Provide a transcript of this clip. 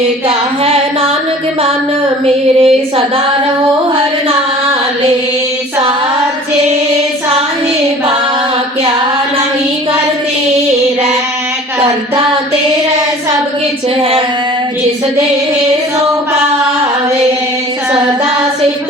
कहै नानक मन मेरे, सदा रहो हर नाले। साचे साहिबा, क्या नहीं घर तेरै, घर तां तेरै सब किछ है। जिस देह सो पावे, सदा सिफत।